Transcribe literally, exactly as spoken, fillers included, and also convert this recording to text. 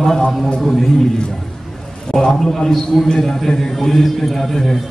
बाद आप लोगों को नहीं मिलेगा। और आप लोग अभी स्कूल में जाते हैं, कॉलेज में जाते हैं।